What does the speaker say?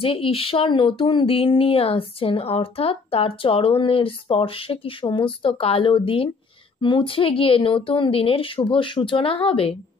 যে ঈশ্বর নতুন দিন নিয়ে আসছেন, অর্থাৎ তার চরণের স্পর্শে কি সমস্ত কালো দিন মুছে গিয়ে নতুন দিনের শুভ সূচনা হবে?